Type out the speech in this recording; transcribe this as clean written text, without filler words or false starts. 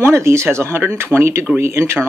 One of these has a 120-degree internal